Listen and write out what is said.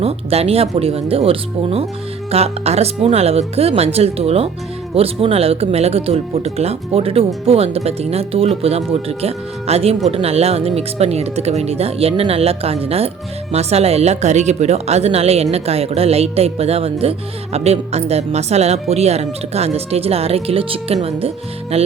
தனியா பொடி வந்து ஒரு ஸ்பூனும் அரை ஸ்பூன் அளவுக்கு மஞ்சள் தூளும் ஒரு ஸ்பூன் அளவுக்கு மிளகுத்தூள் போட்டுக்கலாம். போட்டுட்டு உப்பு வந்து பார்த்திங்கன்னா தூள் உப்பு தான் போட்டிருக்கேன். அதையும் போட்டு நல்லா வந்து மிக்ஸ் பண்ணி எடுத்துக்க வேண்டியதான். எண்ணெய் நல்லா காஞ்சினா மசாலா எல்லாம் கருகி போயிடும். அதனால எண்ணெய் காயக்கூட லைட்டாக இப்போ தான் வந்து அப்படியே அந்த மசாலாலாம் பொரிய ஆரம்பிச்சிருக்கு. அந்த ஸ்டேஜில் 1/2 கிலோ சிக்கன் வந்து நல்லா